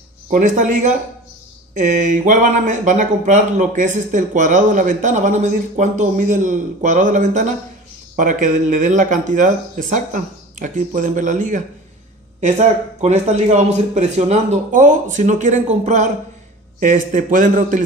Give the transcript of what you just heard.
Con esta liga igual van a comprar lo que es el cuadrado de la ventana. Van a medir cuánto mide el cuadrado de la ventana para que le den la cantidad exacta. Aquí pueden ver la liga. Con esta liga vamos a ir presionando, o si no quieren comprar, pueden reutilizar.